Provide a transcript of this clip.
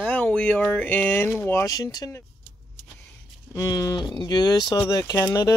Now we are in Washington. You guys saw that Canada.